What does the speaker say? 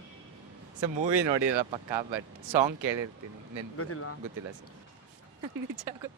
Sir, movie ನೋಡಿರಲ್ಲ ಪಕ್ಕ, but song ಕೇಳಿರ್ತೀನಿ. ನೆನ್ಪು. ಗೊತ್ತಿಲ್ವಾ? ಗೊತ್ತಿಲ್ಲ ಸರ್. ನಿಜ.